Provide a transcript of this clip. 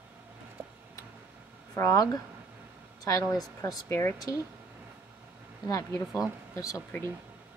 Frog. Title is Prosperity. Isn't that beautiful? They're so pretty.